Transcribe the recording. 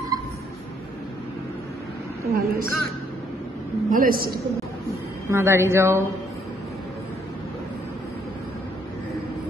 ভালো এসছে, ভালো এসছে। মা দাঁড়িয়ে যাও।